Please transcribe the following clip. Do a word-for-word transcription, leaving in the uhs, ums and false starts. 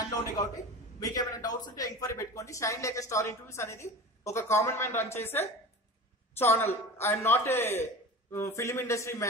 లో ఉన్నాయి కాబట్టి మీకు ఏమైనా డౌట్స్ ఉంటే ఎంక్వైరీ పెట్టుకోండి. Shine like star interviews అనేది ఒక common man run చేసే channel. I'm not a film industry man.